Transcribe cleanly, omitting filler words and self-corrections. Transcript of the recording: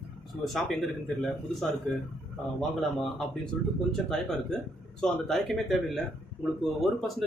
So shop எங்கே இருக்குன்னு தெரியல, புதுசாக இருக்குது, வாங்கலாமா அப்படின்னு சொல்லிட்டு கொஞ்சம் தயக்கம் இருக்குது. ஸோ அந்த தயக்கமே தேவையில்லை. உங்களுக்கு 1%